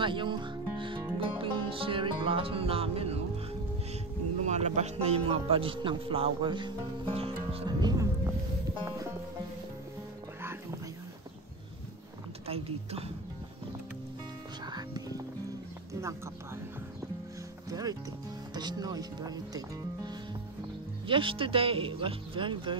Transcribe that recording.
Yung weeping cherry blossom namin, no? Yung lumalabas na yung mga buds ng flower. Sabi, wala lang ngayon. Punta tayo dito. Grabe. Tingnan kapal. Very thick. The snow is very thick. Yesterday it was very, very